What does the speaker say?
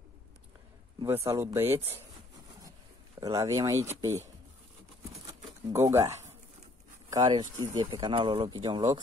Vă salut, băieți! Îl avem aici pe Goga, care îl știți de pe canalul lui Pigeon Vlogs.